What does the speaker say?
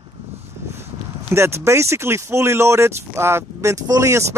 That's basically fully loaded, been fully inspected.